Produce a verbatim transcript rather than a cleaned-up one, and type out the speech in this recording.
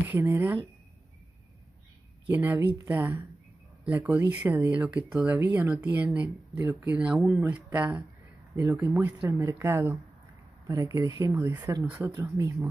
En general, quien habita la codicia de lo que todavía no tiene, de lo que aún no está, de lo que muestra el mercado, para que dejemos de ser nosotros mismos.